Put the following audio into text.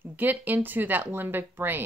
get into that limbic brain.